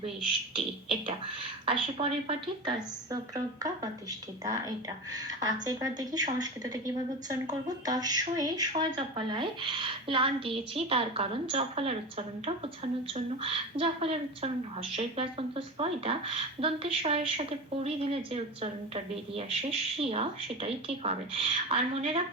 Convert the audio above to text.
বৃষ্টি, এটা। আসি পরের পাঠে, তস্য প্রজ্ঞা প্রতিষ্ঠিতা, এটা। আচ্ছা, এবার দেখি সংস্কৃতটা কিভাবে উচ্চারণ করবো। তস্য এ শয় জফলায় লান দিয়েছি, তার কারণ জফলার উচ্চারণটা বোঝানোর জন্য। জফলার উচ্চারণ হস্যই প্লাস অন্তঃস্থ, এটা দন্তের শয়ের সাথে পড়ি দিলে যে উচ্চারণটা বেরিয়ে আসে শিয়া, সেটাই ঠিক হবে। আর মনে রাখ।